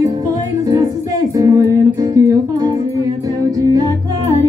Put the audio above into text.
Foi nos braços desse moreno que eu forrosei até o dia clarear.